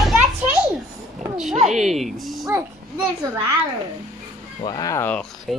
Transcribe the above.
I got Chase. Chase. Look, there's a ladder. Wow. Can